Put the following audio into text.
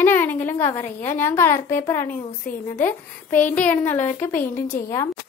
എങ്ങനെ വേണമെങ്കിലും കവർ ചെയ്യാം. ഞാൻ കളർ പേപ്പറാണ് യൂസ് ചെയ്യുന്നത്. പെയിൻറ്റ് ചെയ്യണമെന്നുള്ളവർക്ക് പെയിൻറ്റും ചെയ്യാം.